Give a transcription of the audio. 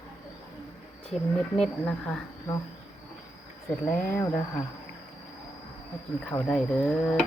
เค็มนิดๆ นะคะเนาะ เสร็จแล้วนะคะ มากินข้าวได้เด้อ